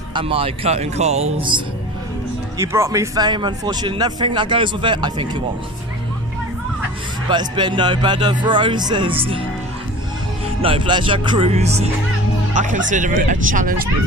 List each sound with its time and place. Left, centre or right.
0.1 s speech: centre
2.6 s speech: centre
7.2 s speech: centre
10.6 s speech: centre